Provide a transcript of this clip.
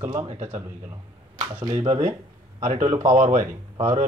করলাম, এটা চালু হয়ে গেল। আসলে এইভাবে। আর এটা হলো পাওয়ার ওয়্যারিং। পাওয়ার।